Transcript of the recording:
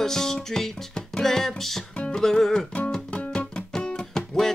Street lamps blur. Wet.